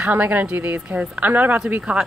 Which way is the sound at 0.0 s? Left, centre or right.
Right.